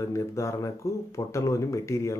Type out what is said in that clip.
నిర్ధారణకు పొట్టలోని మెటీరియల్.